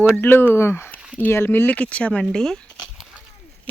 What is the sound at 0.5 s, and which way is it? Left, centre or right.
Speech, left.